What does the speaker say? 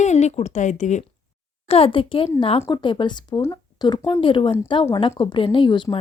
ಇಲ್ಲಿ ಕೊಡ್ತಾ ಇದ್ದೀವಿ. ಅದಕ್ಕೆ 4 ಟೇಬಲ್ ಸ್ಪೂನ್ ತುರ್ಕೊಂಡಿರುವಂಥ ಒಣ ಕೊಬ್ಬರಿಯನ್ನು ಯೂಸ್.